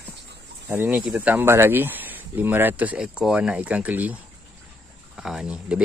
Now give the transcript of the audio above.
Hari ni kita tambah lagi 500 ekor anak ikan keli. Ha, ni lebih.